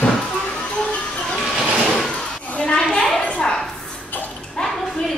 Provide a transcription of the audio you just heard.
You like it? That looks really